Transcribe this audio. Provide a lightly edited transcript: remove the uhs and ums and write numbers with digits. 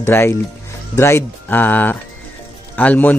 Dried almond.